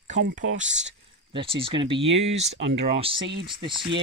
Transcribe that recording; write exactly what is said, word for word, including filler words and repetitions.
Compost that is going to be used under our seeds this year.